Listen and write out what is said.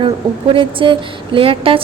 ওর উপরের যে লেয়ারটা।